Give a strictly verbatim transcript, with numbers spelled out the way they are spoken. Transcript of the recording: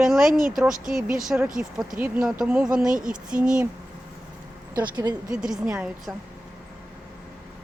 Ленії трошки більше років потрібно, тому вони і в ціні трошки відрізняються.